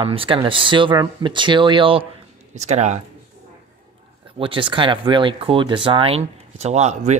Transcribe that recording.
It's got a silver material. It's got a, which is kind of really cool design. It's a lot.